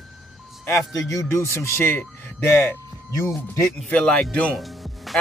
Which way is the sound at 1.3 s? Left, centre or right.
Left.